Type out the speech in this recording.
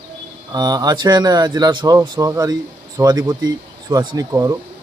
আছেন জেলার সহকারী সভাধিপতি সুহাসিনী কর।